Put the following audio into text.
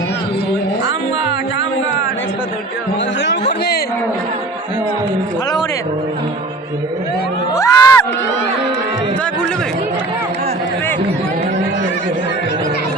আম গাছ, আম গাছ। ভালো করবে, ভালো করে। তুই বলবে।